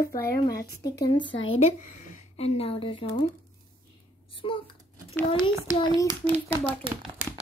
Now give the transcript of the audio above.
Fire matchstick inside, and now there's no smoke. Slowly, slowly squeeze the bottle.